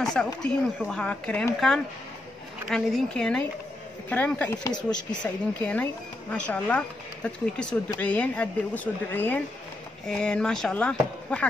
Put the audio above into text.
Saa ogtihiin, wuxuu ahaa kareemkan aan idin keenay, kareemka iyo face washkiisa idin keenay. Maasha Allah, dadku way kasoo duceeyeen, aad bay uga soo duceeyeen, maasha Allah. Waxaa.